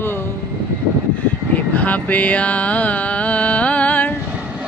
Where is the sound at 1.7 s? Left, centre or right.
Centre.